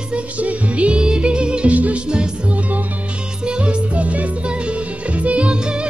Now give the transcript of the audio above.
Se všech líbíš, nuž mé slovo, k smělosti tě zve, hrci jaké.